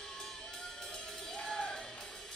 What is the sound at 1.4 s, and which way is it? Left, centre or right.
Music, centre.